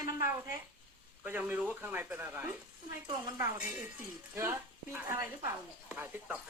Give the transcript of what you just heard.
มันเบาแท้ ก็ยังไม่รู้ว่าข้างในเป็นอะไร ทำไมกล่องมันเบาแท้ FC ใช่ไหม มีอะไรหรือเปล่า ถ่าย TikTok.